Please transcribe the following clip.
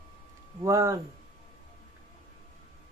1.